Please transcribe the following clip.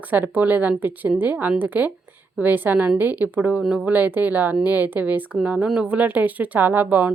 సరిపోలేదనిపించింది, అందుకే వేసానండి. ఇప్పుడు నువ్వులైతే ఇలా అన్నీ అయితే వేసుకున్నాను. నువ్వుల టేస్ట్ చాలా బాగుంటుంది.